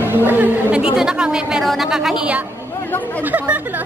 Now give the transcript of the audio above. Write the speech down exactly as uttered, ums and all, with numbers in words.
Nandito na kami pero nakakahiya.